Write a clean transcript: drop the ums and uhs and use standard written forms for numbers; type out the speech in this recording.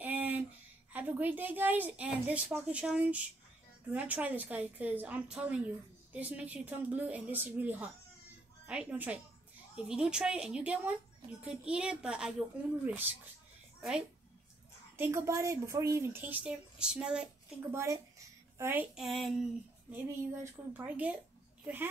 And have a great day, guys. And this pocket challenge, do not try this, guys, because I'm telling you, this makes your tongue blue and this is really hot. Alright, don't try it. If you do try it and you get one, you could eat it, but at your own risk. Right? Think about it before you even taste it, smell it, think about it. Alright, and maybe you guys could probably get your hand.